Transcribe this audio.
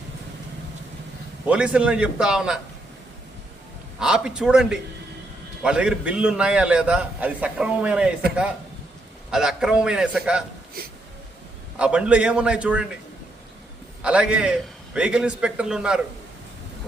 పోలీసులను చెప్తా ఉన్నా, ఆపి చూడండి, వాళ్ళ దగ్గర బిల్లు ఉన్నాయా లేదా, అది సక్రమమైన ఇసుక, అది అక్రమమైన ఇసుక, ఆ బండిలో ఏమున్నాయి చూడండి. అలాగే వెహికల్ ఇన్స్పెక్టర్లు ఉన్నారు.